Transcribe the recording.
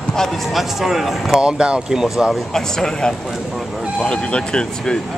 I started. Calm down, Kemosabe. I started halfway in front of everybody because I couldn't skate.